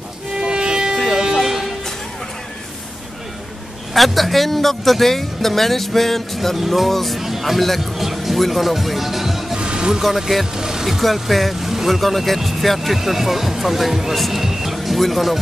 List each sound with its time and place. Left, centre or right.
0.4 s music: right
1.1 s music: centre
3.9 s speech: centre
6.5 s speech: centre
7.2 s speech: centre
9.6 s music: right
10.0 s speech: centre
10.9 s speech: centre
11.6 s vehicle: centre
12.0 s speech: centre
14.4 s music: centre
15.0 s speech: centre